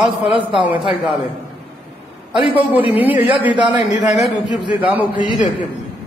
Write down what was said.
ဖရတ်တာဝန်ထိုက်ထားတယ်။အဲ့ဒီပုဂ္ဂိုလ်ဒီမိမိအရပ်ဒေသ၌နေထိုင်တဲ့သူဖြစ်ပါစေ ဒါမှမဟုတ်ခရီးသည်ဖြစ်ပါစေ။